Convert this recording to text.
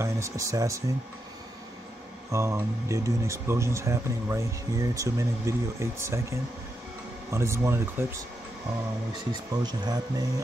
Zionist assassin. They're doing explosions happening right here. 2-minute video, 8 second. This is one of the clips. We see explosion happening.